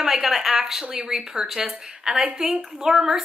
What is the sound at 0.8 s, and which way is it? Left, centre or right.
Speech, right.